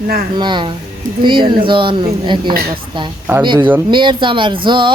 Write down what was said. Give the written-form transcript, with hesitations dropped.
না, তিনজন একই অবস্থা। আর দুইজন? মেয়ের জামার জ্বর।